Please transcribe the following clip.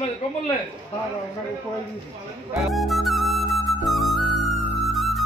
কম বললে?